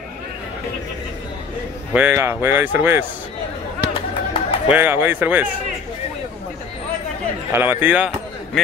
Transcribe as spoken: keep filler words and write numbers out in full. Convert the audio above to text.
Juega, juega, dice el juez. Juega, juega, dice el juez. A la batida.